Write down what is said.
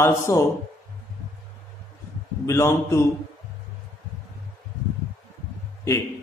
Also belong to A.